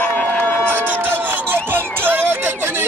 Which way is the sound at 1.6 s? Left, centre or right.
Right.